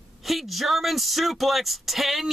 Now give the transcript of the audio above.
He German suplexed 10